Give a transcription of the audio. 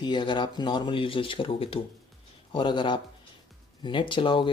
है अगर आप नॉर्मल यूजेज करोगे तो। और अगर आप नेट चलाओगे।